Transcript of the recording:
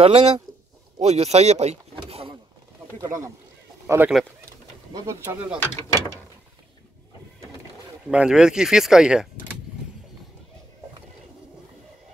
कर लेंगे। ओ ये सही है भाई। अलग क्लिप। मैं जावेद की फीस का ही है।